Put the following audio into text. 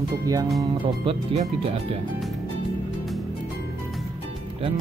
Untuk yang robot dia tidak ada. Dan